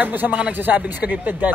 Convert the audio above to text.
Mo sa mga nagsasabing scripted, kahit